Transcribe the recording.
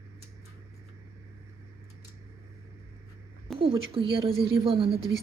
Духовочку я розігрівала на 200.